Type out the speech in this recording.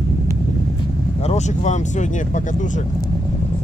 Хороших вам сегодня покатушек.